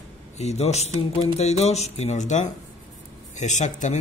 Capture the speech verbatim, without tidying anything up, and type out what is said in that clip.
Y dos coma cincuenta y dos y nos da exactamente.